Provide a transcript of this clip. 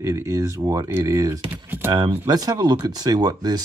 It is what it is. Let's have a look and see what this